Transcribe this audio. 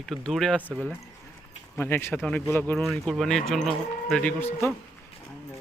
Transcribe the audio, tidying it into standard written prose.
একটু দূরে আছে বলে, মানে একসাথে অনেকগুলো গরু উনি কুরবানির জন্য রেডি করছে তো।